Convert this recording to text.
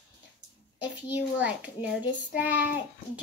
If you like notice that,